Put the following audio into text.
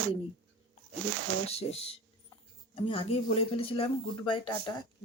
পারিনি, এই খাওয়া শেষ। আমি আগেই বলে ফেলেছিলাম good bye tata.